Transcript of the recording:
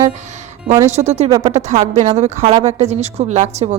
আর গণেশ চতুর্থীর ব্যাপারটা থাকবে না, তবে খারাপ একটা জিনিস খুব লাগছে।